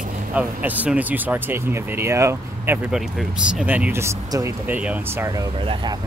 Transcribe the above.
Of as soon as you start taking a video, everybody poops, and then you just delete the video and start over. That happens.